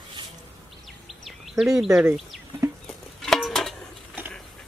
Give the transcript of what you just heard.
Ready, daddy.